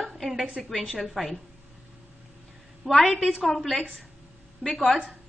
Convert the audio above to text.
Index sequential file. Why it is complex? Because